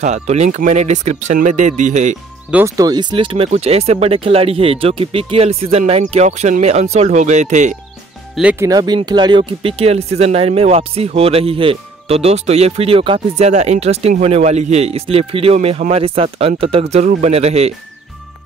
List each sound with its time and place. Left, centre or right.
0.0 s speech: right
2.5 s speech: centre; by 7.7 s right
8.4 s speech: centre; by 17.7 s right